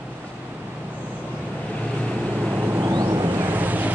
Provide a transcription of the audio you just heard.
(no speech)